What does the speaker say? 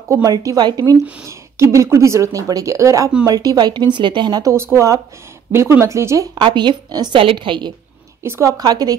आपको मल्टीविटामिन की बिल्कुल भी ज़रूरत नहीं पड़ेगी। अगर आप मल्टीविटामिन्स लेते हैं ना तो उसको आप बिल्कुल मत लीजिए, आप ये सैलेड खाइए। इसको आप खा के देखिए।